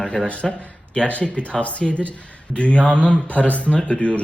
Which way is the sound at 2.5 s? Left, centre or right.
Left.